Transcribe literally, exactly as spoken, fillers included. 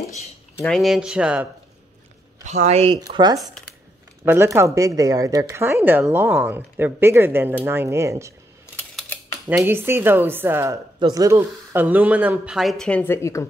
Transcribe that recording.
Nine inch uh, pie crust, but look how big they are. They're kinda long. They're bigger than the nine inch. Now you see those, uh, those little aluminum pie tins that you can